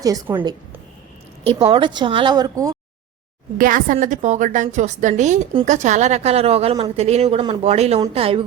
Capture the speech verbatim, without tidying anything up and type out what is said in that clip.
చేసుకోండి. ఈ పౌడర్ చాలా వరకు గ్యాస్ అన్నది పోగొట్టడానికి చూస్తుందండి. ఇంకా చాలా రకాల రోగాలు మనకు తెలియనివి కూడా మన బాడీలో ఉంటే అవి.